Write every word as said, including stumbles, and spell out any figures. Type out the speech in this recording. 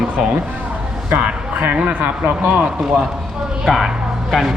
ของ การ์ดแคร้งนะครับ แล้วก็ตัว การ์ดกัน